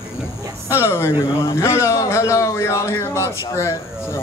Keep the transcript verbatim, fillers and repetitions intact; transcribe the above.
Hello, everyone. Hello, hello. We all hear about Stret. So.